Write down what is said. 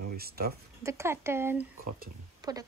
We stuff the cotton. Cotton. Put the